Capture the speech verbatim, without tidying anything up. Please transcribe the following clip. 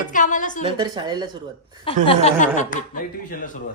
कामाला सुरू. नंतर शाळेला सुरुवात. नाही, ट्युशनला सुरुवात.